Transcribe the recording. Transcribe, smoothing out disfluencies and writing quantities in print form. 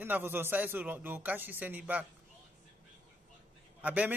If na for some side so, dem go catch yi send yi back. Abeg, make